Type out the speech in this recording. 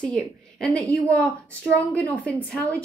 to you, and that you are strong enough, intelligent